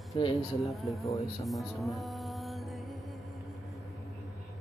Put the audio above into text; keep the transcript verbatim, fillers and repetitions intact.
It is a lovely voice, I must admit.